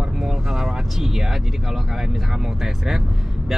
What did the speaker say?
Mall Karawaci ya. Jadi kalau kalian misalkan mau test drive.